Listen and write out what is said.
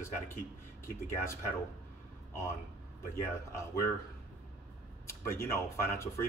Just got to keep the gas pedal on. But yeah, but you know, financial freedom.